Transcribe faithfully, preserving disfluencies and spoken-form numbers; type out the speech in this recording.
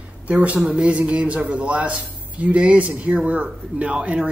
There were some amazing games over the last few days, and here we're now entering.